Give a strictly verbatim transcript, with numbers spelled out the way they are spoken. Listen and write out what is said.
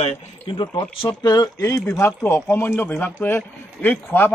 কিন্তু তৎসত্বেও এই বিভাগটো, অকৰ্মণ্য বিভাগটোৱে এই খোৱা।